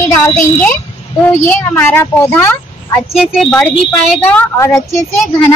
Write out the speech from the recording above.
डाल देंगे तो ये हमारा पौधा अच्छे से बढ़ भी पाएगा और अच्छे से घना।